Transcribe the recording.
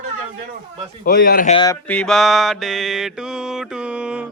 او یار، happy birthday to.